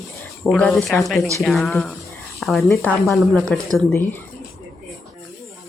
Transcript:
ఉగాది సారి తెచ్చిందండి. అవన్నీ తాంబాలంలో పెడుతుంది.